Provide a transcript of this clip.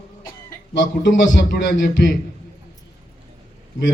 మా కుటుంబ సభ్యుడు అని చెప్పి. మీరు.